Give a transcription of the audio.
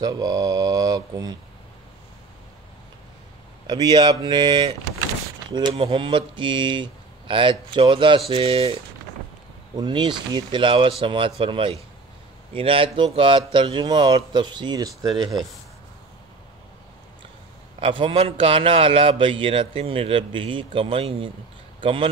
सवाकुम। अभी आपने सूरह मोहम्मद की आयत 14 से 19 की तिलावत समाअत फरमाई। इन आयतों का तर्जुमा और तफसीर इस तरह है। अफमन काना अला बय्यिनतिन मिन रब्बिही कमन।